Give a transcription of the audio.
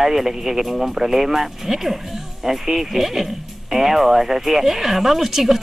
Radio, les dije que ningún problema. Mirá qué bueno. Sí. Mirá vos, así es. Vamos chicos.